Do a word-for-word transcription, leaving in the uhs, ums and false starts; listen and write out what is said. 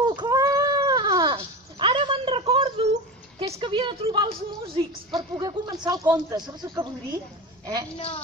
Clar! Ara me'n recordo que és que havia de trobar els músics per poder començar el conte. Saps el que vull dir? Eh? No.